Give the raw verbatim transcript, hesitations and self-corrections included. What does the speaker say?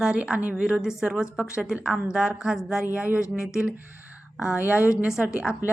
आणि विरोधी सर्वच पक्षातील आमदार, खासदार या योजनेतील या योजनेसाठी आपल्या.